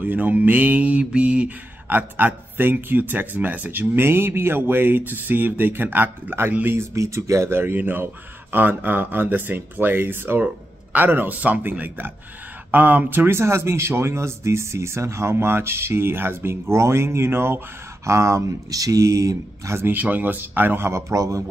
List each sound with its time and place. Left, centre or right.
0.0 s speech: right
1.9 s speech: right
18.0 s speech: right
19.8 s speech: right
21.1 s a man's voice: right